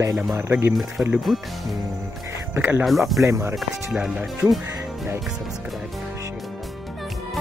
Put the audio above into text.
ለማድረግ የምትፈልጉት በቀላሉ apply ማድረግ ትችላላችሁ። Like፣ subscribe፣ share።